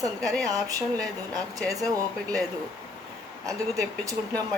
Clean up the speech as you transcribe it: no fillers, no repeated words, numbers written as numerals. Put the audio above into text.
కానీ ఆప్షన్ లేదు, నాకు చేసే ఓపిక లేదు, అందుకు తెప్పించుకుంటున్నాం.